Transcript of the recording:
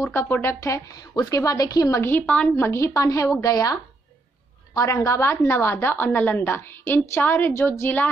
का प्रोडक्ट है। उसके बाद देखिए मगही पान, मगही पान है वो गया, औरंगाबाद, नवादा और नालंदा, इन चार जो जिला।